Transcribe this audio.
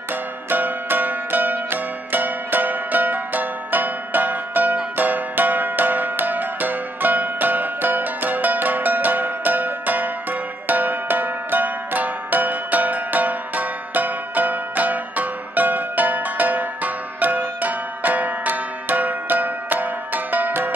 (no speech)